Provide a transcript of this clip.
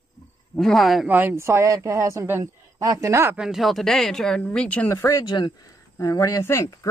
My sciatica hasn't been acting up until today. I reach in the fridge and what do you think?